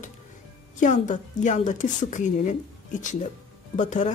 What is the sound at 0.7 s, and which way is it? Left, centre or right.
Speech, left.